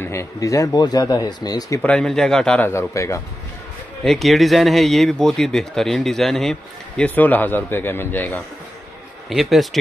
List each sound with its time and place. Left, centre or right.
0.0 s speech: left
1.8 s a man's voice: centre
2.0 s a man's voice: centre
2.7 s speech: left
4.0 s speech: centre
7.2 s a man's voice: left
9.3 s speech: centre